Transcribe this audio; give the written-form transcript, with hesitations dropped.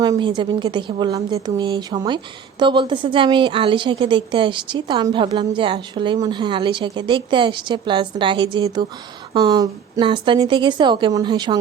মেহজাবিনকে দেখে বললাম যে তুমি এই সময়, তো বলতেছে যে আমি আলিশাকে দেখতে আসছি। তো আমি ভাবলাম যে আসলেই মনে হয় আলিশাকে দেখতে আসছে, প্লাস রাহি যেহেতু নাস্তা নিতে গেছে ওকে মনে হয় সঙ্গে।